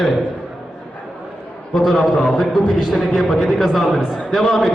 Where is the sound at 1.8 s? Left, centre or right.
Centre.